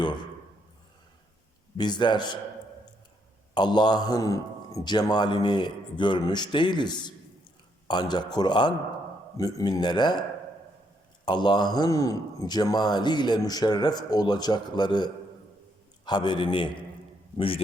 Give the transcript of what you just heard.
Bizler Allah'ın cemalini görmüş değiliz. Ancak Kur'an müminlere Allah'ın cemaliyle müşerref olacakları haberini.